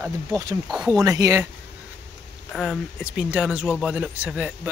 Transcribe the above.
At the bottom corner here, it's been done as well by the looks of it. But